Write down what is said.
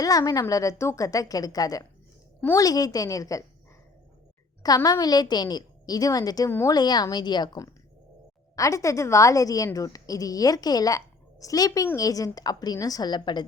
எல்லாமே நம்மளோட தூக்கத்தை கெடுக்காது. மூலிகை தேநீர்கள், கமமிலே தேநீர், இது வந்துட்டு மூளையை அமைதியாக்கும். அடுத்தது வாலரியன் ரூட், இது இயற்கையில் ஸ்லீப்பிங் ஏஜென்ட் அப்படின்னு சொல்லப்படுது.